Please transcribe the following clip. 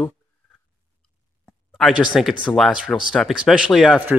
I just think it's the last real step, especially after